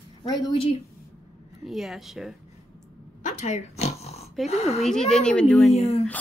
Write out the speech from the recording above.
Right, Luigi? Yeah, sure. I'm tired. Baby Luigi didn't even do anything.